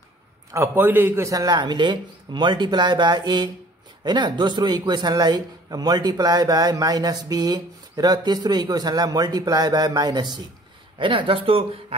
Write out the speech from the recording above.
अब पहिलो इक्वेसनलाई हामीले मल्टिप्लाई बाई ए, हैन, दोस्रो इक्वेसनलाई multiply by minus be र तेस्रो इक्वेसनलाई multiply by minus C, हैन। जस्तो।